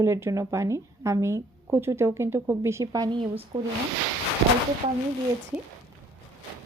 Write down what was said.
ঝোলের জন্য পানি। আমি কচুতেও কিন্তু খুব বেশি পানি ইউজ করি না, অল্প পানি দিয়েছি।